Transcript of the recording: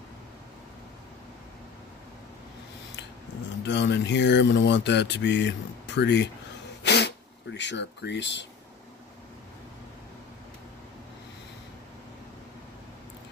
Down in here, I'm going to want that to be pretty sharp crease.